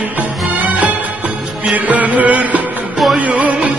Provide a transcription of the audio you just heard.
Bir ömür boyunca.